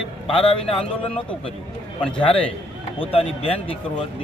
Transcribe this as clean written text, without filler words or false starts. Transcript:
બહાર આવીને આંદોલન નહોતું કર્યું, પણ જ્યારે પોતાની બેન દીકરો.